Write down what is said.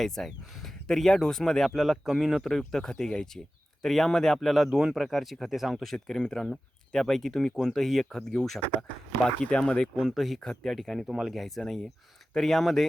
घ्यायचा आहे. तर या डोसमध्ये आपल्याला कमी नत्रयुक्त खते घ्यायची आहे. तर यामध्ये आपल्याला दोन प्रकारची खते सांगतो शेतकरी मित्रांनो, त्यापैकी तुम्ही कोणतंही एक खत घेऊ शकता, बाकी त्यामध्ये कोणतंही खत त्या ठिकाणी तुम्हाला घ्यायचं नाही आहे. तर यामध्ये